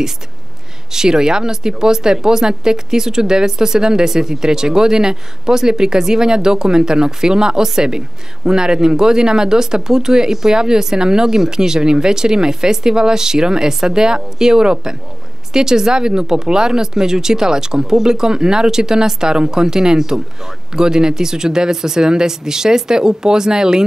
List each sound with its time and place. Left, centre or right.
0.9 s speech: right